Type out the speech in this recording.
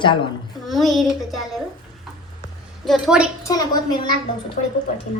ચાલવાનું. હું એ રીતે ચાલે હો. જો થોડીક છે ને કોથમીર નાખ દઉં છું, થોડીક ઉપરથી.